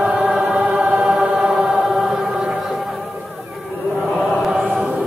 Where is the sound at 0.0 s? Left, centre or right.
Centre.